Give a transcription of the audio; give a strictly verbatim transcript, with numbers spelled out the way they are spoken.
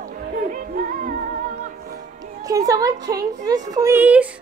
Can someone change this, please?